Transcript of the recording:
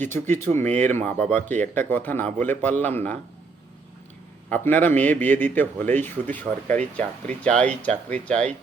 কিছু কিছু মেয়ের মা বাবাকে একটা কথা না বলে পারলাম না। আপনারা মেয়ে বিয়ে দিতে হলেই শুধু সরকারি চাকরি চাই, চাকরি চাই।